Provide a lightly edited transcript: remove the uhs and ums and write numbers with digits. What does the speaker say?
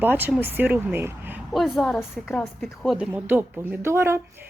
Бачимо сіру гниль. Ось зараз якраз підходимо до помідора.